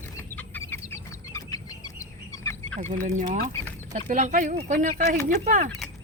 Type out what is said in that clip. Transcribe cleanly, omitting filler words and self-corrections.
Kagulo nyo. Tatlo lang kayo. Kung nakahig nyo pa.